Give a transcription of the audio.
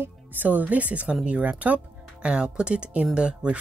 So this is going to be wrapped up and I'll put it in the